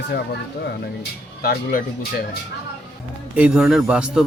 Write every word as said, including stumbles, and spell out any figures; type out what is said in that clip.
আপাতত এখন আমি তারগুলো একটু গুছাই ফেলি। এই ধরনের বাস্তব।